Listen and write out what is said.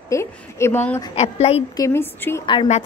এবং applied chemistry আর।